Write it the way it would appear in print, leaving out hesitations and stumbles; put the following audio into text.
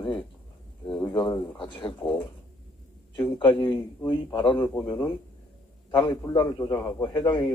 의견을 같이 했고. 지금까지의 발언을 보면은 당의 분란을 조장하고 해당 행위.